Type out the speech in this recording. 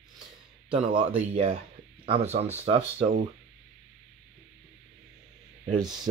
Done a lot of the Amazon stuff, so there's